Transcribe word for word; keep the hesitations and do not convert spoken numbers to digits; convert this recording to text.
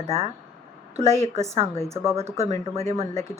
दादा, तुला एकच सांगायचं बाबा, तू कमेंटमध्ये म्हणला की.